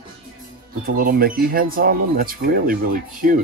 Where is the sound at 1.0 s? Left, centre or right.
Right.